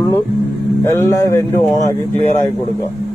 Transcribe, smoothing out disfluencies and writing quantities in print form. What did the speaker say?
എല്ലാ വെന്റും ഓണാക്കി ക്ലിയർ ആക്കി കൊടുക്കുക.